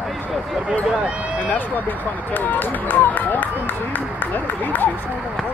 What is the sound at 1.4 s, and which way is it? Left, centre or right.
Speech, left.